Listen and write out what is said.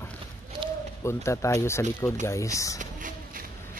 Punta tayo sa likod, guys.